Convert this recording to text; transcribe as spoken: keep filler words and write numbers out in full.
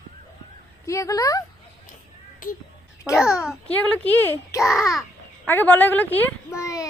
কি এগুলো? বলো, কি এগুলো কি? আগে বলো এগুলো কি?